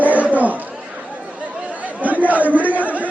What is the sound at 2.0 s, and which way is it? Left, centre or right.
Chatter, right.